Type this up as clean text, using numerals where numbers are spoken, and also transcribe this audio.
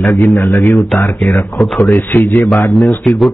लगी न लगी उतार के रखो, थोड़े सीजे, बाद में उसकी।